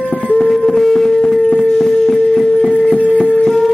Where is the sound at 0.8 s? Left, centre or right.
Centre.